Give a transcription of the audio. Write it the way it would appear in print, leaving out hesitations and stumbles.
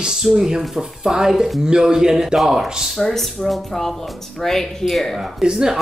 Suing him for $5 million. First world problems right here. Wow. Isn't it